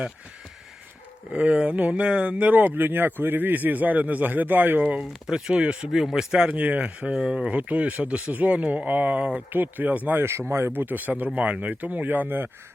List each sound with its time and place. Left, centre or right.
1.3 s speech: centre
5.2 s speech: centre
6.5 s speech: right
7.2 s speech: centre
7.5 s speech: right
10.2 s speech: right
10.5 s speech: right